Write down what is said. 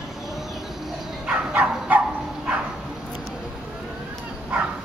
(no speech)